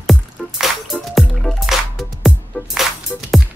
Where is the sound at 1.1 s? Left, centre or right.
Centre.